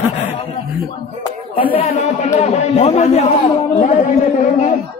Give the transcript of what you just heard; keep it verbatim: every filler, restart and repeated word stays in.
पंद्रह नौ पंद्रह पॉइंट।